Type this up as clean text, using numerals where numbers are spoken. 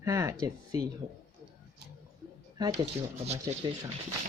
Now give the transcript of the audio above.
5746 5746เรามาเช็คเลข30